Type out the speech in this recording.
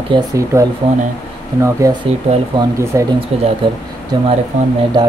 Nokia C12 phone है, तो Nokia C12 phone की सेटिंग्स पे जाकर जो हमारे फ़ोन में।